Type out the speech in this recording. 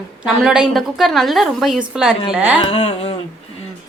நம்மளோட இந்த குக்கர் நல்லா ரொம்ப யூஸ்ஃபுல்லாக இருக்குல்ல.